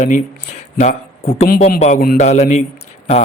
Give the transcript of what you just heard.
నా కుటుంబం బాగుండాలని, నా